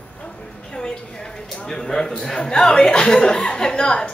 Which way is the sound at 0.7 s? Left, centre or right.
Centre.